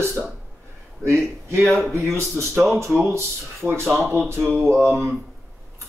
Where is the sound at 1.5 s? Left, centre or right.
Right.